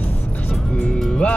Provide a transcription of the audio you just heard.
加速は。